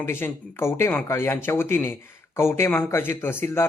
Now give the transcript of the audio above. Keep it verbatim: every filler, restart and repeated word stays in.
Foundation Kavathe Mahankal यांच्या वतीने कवठे महांकाळचे तहसीलदार.